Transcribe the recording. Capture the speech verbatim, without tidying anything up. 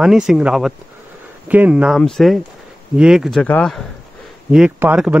भवानी सिंह रावत के नाम से ये एक जगह, ये एक पार्क बना।